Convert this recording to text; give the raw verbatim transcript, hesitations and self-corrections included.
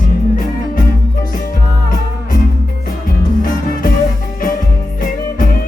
Kuşlar.